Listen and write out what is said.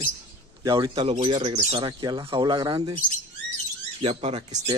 Ya ahorita lo voy a regresar aquí a la jaula grande, ya para que esté.